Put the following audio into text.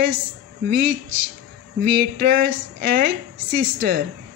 Witch, waitress and sister.